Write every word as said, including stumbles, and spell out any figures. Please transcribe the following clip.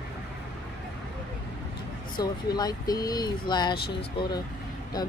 So if you like these lashes, go to